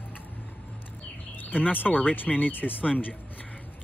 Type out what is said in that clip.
And that's how a rich man eats his Slim Jim.